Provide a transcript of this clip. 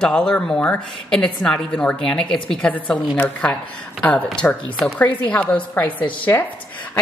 Dollar more, and it's not even organic. It's because it's a leaner cut of turkey. So crazy how those prices shift.